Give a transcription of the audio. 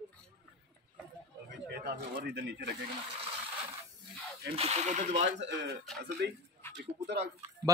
और 6 10 और इधर नीचे रखेगा ना। इन कुत्तों को उधर दोबारा असद भाई, एक कुत्ता रख।